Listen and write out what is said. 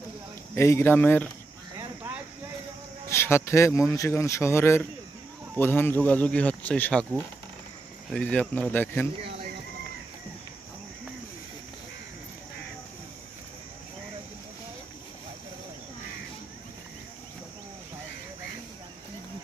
এই গ্রামের সাথে মুন্সিগঞ্জ শহরের প্রধান যোগাযোগই হচ্ছে এই সাঁকো। এই যে আপনারা দেখেন।